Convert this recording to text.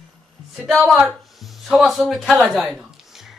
সেটা আবার সবার সঙ্গে খেলা যায় না।